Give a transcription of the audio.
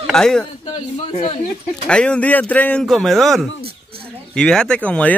Hay un día entré en un comedor. Y fíjate cómo.